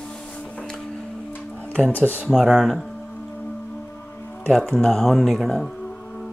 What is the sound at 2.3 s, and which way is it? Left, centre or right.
Speech, centre.